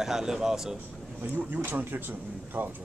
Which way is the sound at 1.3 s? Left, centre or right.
Right.